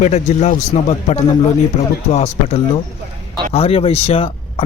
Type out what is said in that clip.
జిల్లా హుస్నాబాద్ పట్టణంలోని ప్రభుత్వ హాస్పిటల్లో ఆర్యవైశ్య.